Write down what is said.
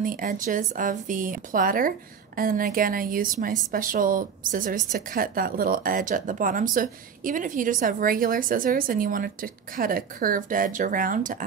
The edges of the platter, and again I used my special scissors to cut that little edge at the bottom. So even if you just have regular scissors and you wanted to cut a curved edge around to